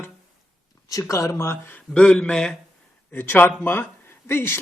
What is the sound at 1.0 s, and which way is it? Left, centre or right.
Speech, left.